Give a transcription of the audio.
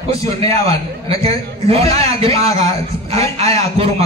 Ũcio nĩ awa, reke ona aya angĩ maga aya akũrũ.